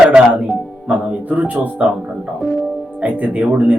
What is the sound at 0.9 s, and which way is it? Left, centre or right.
A man's voice, right.